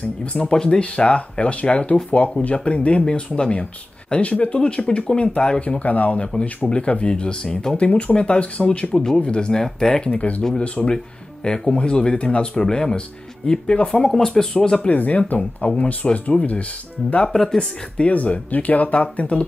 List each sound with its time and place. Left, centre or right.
0.0 s speech: left
5.8 s speech: left
8.9 s speech: centre
10.1 s speech: left
10.6 s speech: left
14.0 s speech: centre
14.8 s speech: left
17.3 s speech: centre
18.1 s speech: left